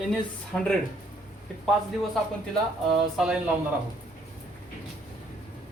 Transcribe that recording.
NS 100 हे 5 दिवस आपण तिला सलाईन लावणार आहोत.